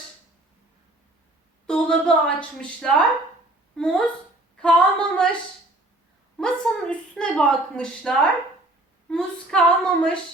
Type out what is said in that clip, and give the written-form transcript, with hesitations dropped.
Dolabı açmışlar, muz kalmamış. Masanın üstüne bakmışlar, muz kalmamış.